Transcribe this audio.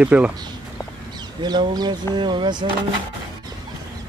ये पेड़। ये लव में से हो गया सर।